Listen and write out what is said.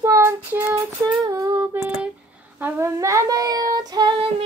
Want you to be. I remember you telling me.